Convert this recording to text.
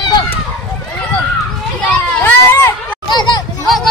Go.